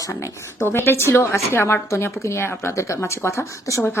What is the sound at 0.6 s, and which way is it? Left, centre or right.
A woman's voice, left.